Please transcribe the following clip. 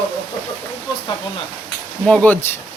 উপস্থাপনা। মগজ।